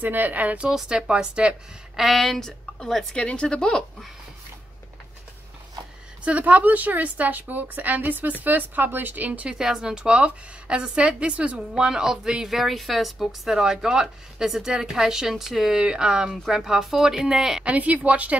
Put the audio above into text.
In it, and it's all step by step. And let's get into the book. So the publisher is Stash Books, and this was first published in 2012. As I said, this was one of the very first books that I got. There's a dedication to Grandpa Ford in there, and if you've watched